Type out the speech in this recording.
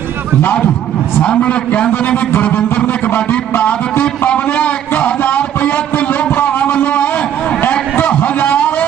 لاجو سامنے کہندے نیں وی گروندر نے کبڈی پا دتی۔ پونیا 1000 روپیہ ڈھلوں بھراواں ولوں ہے، 1000۔